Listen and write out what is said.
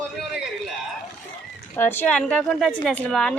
వర్షం అనుకోకుండా వచ్చింది అసలు మార్నింగ్.